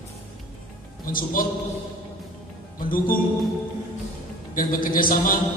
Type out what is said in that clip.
Mensupport, mendukung, dan bekerja sama.